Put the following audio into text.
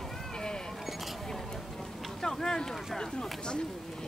照片就是。